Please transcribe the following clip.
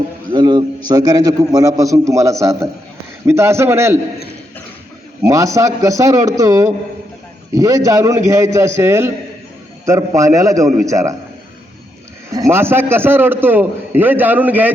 सहकाऱ्यांच्या खूप मनापासून तुम्हाला साथ आहे. मी तर असं म्हणेल, मासा कसा रडतो हे जाणून घ्यायचं असेल तर पाण्याला जाऊन विचारा. मासा कसा रडतो हे जाणून घ्यायचं.